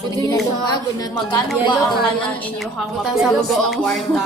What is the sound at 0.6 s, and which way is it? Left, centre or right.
Speech, centre.